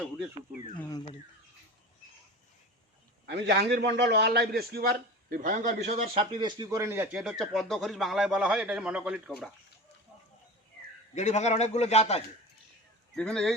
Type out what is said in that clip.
ঘুরিয়ে শুট তুলবেন। আমি Jahangir Mondal, wild life rescuer. এই ভয়ঙ্কর বিষধর সাপটি রেস্কিউ করে নিয়ে যাচ্ছি। এটা হচ্ছে পদ্মখরিচ বাংলায় বলা হয়, এটা হচ্ছে মনোকলিট কোবরা। গেড়ি ভাঙার অনেকগুলো জাত আছে বিভিন্ন। এই।